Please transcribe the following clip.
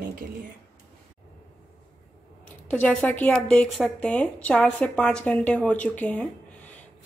के लिए। तो जैसा कि आप देख सकते हैं 4 से 5 घंटे हो चुके हैं।